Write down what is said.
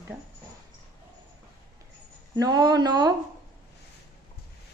No no.